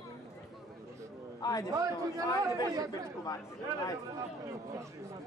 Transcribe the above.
Ajde, ajde, beži pičku mater, ajde.